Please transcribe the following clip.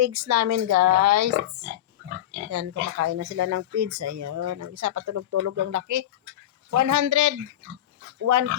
Pigs namin, guys. Yan, kumakain na sila ng feeds. Ayun. Ang isa patulog-tulog ang laki. 101.